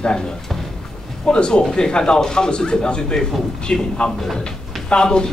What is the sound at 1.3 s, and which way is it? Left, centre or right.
A man's voice, left.